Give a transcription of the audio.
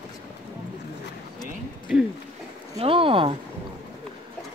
No.